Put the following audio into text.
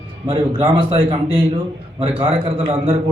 మరియు గ్రామస్థాయి కమిటీలు మరి కార్యకర్తలు అందరూ.